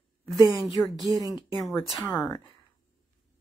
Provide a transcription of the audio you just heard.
than you're getting in return.